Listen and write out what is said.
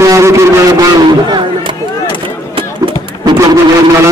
विकेटबाट बल उपलब्ध गर्नुहोला।